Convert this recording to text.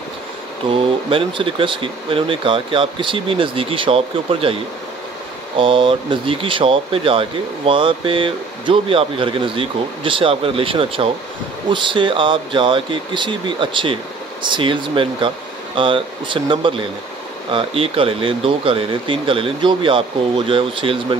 तो मैंने उनसे रिक्वेस्ट की, मैंने उन्हें कहा कि आप किसी भी नज़दीकी शॉप के ऊपर जाइए और नज़दीकी शॉप पे जाके वहाँ पे जो भी आपके घर के नज़दीक हो, जिससे आपका रिलेशन अच्छा हो, उससे आप जाके किसी भी अच्छे सेल्समैन का उससे नंबर ले लें, एक का ले लें, दो का ले लें, तीन का ले लें, जो भी आपको वो जो है वो सेल्समैन।